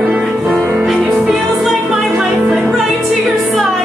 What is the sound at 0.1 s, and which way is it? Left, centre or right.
Music, centre.